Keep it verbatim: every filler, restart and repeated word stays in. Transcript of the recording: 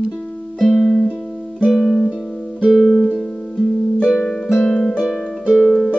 (no speech)